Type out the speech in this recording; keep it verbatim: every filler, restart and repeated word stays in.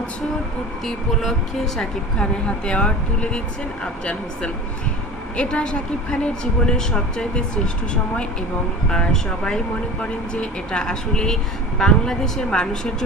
বছর পূর্তি উপলক্ষে শাকিব খানের হাতে অ্যাওয়ার্ড তুলে দিচ্ছেন আফজাল হোসেন। এটা শাকিব খানের জীবনের সবচাইতে শ্রেষ্ঠ সময় এবং সবাই মনে করেন যে এটা আসলেই বাংলাদেশের মানুষের জন্য।